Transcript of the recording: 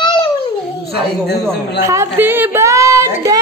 Happy birthday.